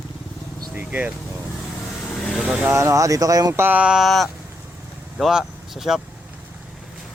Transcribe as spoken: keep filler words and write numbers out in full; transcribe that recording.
Sticker. Oh. Dito sa ano ha, dito kayo magpa gawa sa shop.